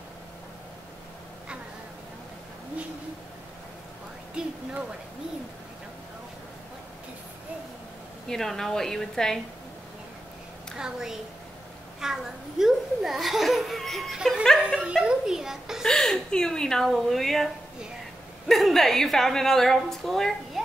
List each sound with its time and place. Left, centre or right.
8.3 s a woman's voice: centre
10.8 s a child's voice: centre
14.6 s a child's voice: centre
15.9 s speech: centre
18.5 s speech: centre